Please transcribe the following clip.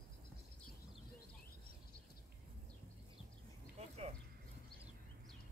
Kočo.